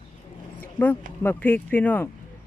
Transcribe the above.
เบิ่งบักพริกพี่น้อง